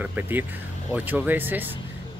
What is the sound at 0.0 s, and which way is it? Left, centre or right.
Speech, centre.